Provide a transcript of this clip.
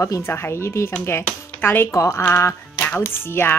嗰邊就係呢啲咁嘅咖喱角啊、餃子啊。